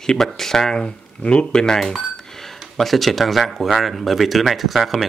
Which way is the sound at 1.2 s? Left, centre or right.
Left.